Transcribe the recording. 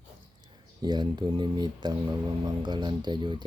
Yandunnimittaṃ avamaṅgalañca yo